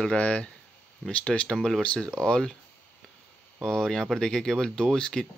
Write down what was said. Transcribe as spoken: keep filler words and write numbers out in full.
चल रहा है mister stumble versus all. और यहाँ पर देखिए केवल दो इसकी।